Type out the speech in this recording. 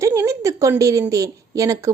நினைத்து கொண்டிருந்தேன். எனக்கு.